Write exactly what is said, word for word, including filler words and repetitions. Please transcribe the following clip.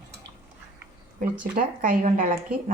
ഒഴിച്ചിട്ട് കൈ കൊണ്ട് ഇളക്കി.